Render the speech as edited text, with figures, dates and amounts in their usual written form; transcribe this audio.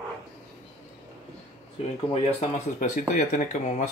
Si ven como ya está más espesito, ya tiene como más